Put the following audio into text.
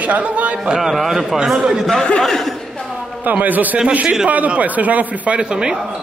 Não vai, pai. Caralho, pai. Não, tá, mas você tá shapeado, pai. Você joga Free Fire também?